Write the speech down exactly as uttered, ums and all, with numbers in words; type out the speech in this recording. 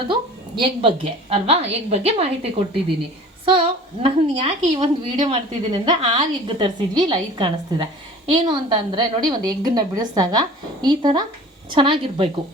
ಅದು ಎಗ್ ಬಗ್ಗೆ ಅಲ್ವಾ? ಎಗ್ ಬಗ್ಗೆ ಮಾಹಿತಿ ಕೊಟ್ಟಿದ್ದೀನಿ. ಸೊ ನಾನು ಯಾಕೆ ಈ ಒಂದು ವಿಡಿಯೋ ಮಾಡ್ತಿದ್ದೀನಿ ಅಂದರೆ, ಆರು ಎಗ್ ತರಿಸಿದ್ವಿ, ಇಲ್ಲ ಐದು ಕಾಣಿಸ್ತಿದೆ. ಏನು ಅಂತ ಅಂದರೆ ನೋಡಿ, ಒಂದು ಎಗ್ಗನ್ನ ಬಿಡಿಸಿದಾಗ ಈ ಥರ ಚೆನ್ನಾಗಿರಬೇಕು.